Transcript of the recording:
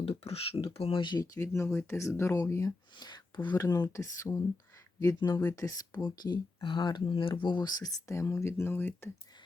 Прошу, допоможіть відновити здоров'я, повернути сон, відновити спокій, гарну нервову систему відновити.